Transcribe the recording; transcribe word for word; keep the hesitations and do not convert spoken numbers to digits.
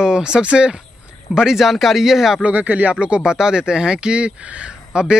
तो सबसे बड़ी जानकारी ये है आप लोगों के लिए, आप लोग को बता देते हैं कि अब।